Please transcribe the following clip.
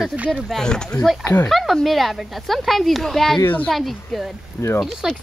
That's a good or bad guy. He's like kind of a mid-average. Sometimes he's bad, and sometimes he's good. Yeah. He just likes.